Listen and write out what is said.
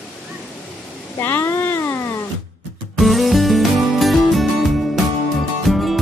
จ้า